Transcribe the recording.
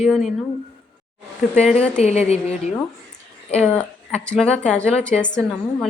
నేను ప్రిపేర్డ్గా తీయలేదు ఈ వీడియో. యాక్చువల్గా క్యాజువల్గా చేస్తున్నాము.